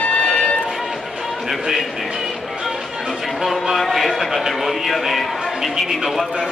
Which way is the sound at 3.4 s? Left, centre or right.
Centre.